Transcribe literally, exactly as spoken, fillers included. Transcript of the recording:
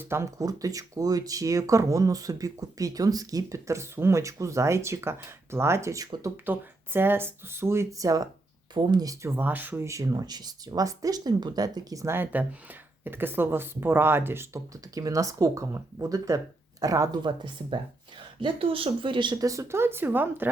Там курточку чи корону собі купіть, он скіпетр, сумочку, зайчика, платячко. Тобто це стосується повністю вашої жіночості. У вас тиждень буде такий, знаєте, є таке слово sporadisch, тобто такими наскоками будете радувати себе. Для того, щоб вирішити ситуацію, вам треба.